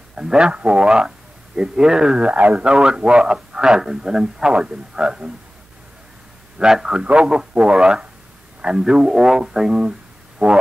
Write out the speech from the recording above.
And therefore, it is as though it were a presence, an intelligent presence, that could go before us and do all things for